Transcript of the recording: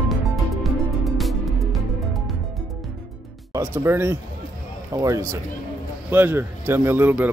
Pastor Bernie, how are you, sir? Pleasure. Tell me a little bit.